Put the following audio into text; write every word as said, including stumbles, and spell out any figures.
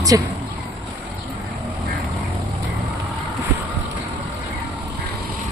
Check.